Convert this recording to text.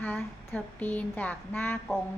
เธอปีนจากหน้ากรง